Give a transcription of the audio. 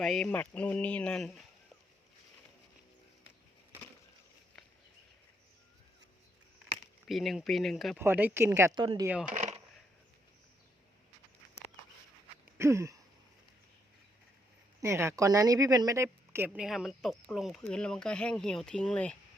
ไว้หมักนู่นนี่นั่น ปีหนึ่งปีหนึ่งก็พอได้กินกับต้นเดียว เนี่ยค่ะ ก่อนหน้านี้พี่เพนไม่ได้เก็บนี่ค่ะ มันตกลงพื้นแล้วมันก็แห้งเหี่ยวทิ้งเลย